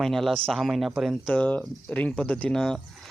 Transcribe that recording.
महिन्याला 6 महिन्यापर्यंत रिंग पद्धतीनं.